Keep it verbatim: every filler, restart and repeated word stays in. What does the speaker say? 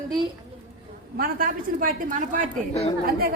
మన తాపించిన పార్టీ మన పార్టీ అంతే.